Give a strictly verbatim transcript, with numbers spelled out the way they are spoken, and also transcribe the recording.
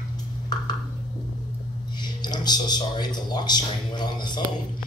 And I'm so sorry, the lock screen went on the phone.